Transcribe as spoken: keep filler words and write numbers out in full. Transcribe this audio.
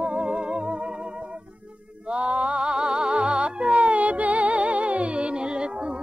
Va bene il tuo.